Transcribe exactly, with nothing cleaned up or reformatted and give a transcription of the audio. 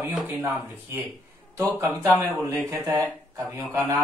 कवियों के नाम लिखिए। तो कविता में उल्लेखित है कवियों का नाम।